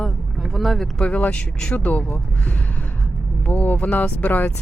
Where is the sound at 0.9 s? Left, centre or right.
Left.